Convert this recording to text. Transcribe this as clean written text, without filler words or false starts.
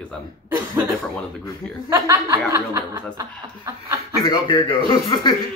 Because I'm the different one of the group here. I got real nervous. I was like, He's like, oh, here it goes.